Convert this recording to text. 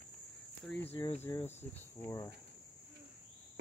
30064.